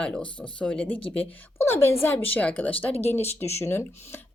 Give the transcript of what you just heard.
Olsun söyledi gibi. Buna benzer bir şey arkadaşlar. Geniş düşünün.